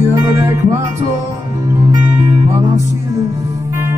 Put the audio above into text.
Über der Äquator balanciert.